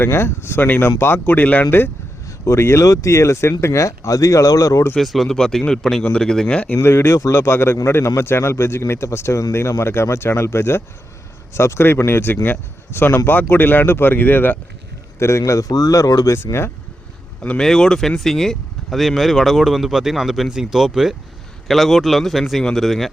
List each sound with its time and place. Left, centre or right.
0.0 s speech: left
1.2 s speech: left
2.2 s a sound: left
2.6 s speech: left
2.8 s speech: left
4.9 s speech: centre
6.8 s speech: left
15.2 s speech: left
16.3 s speech: left
17.6 s speech: centre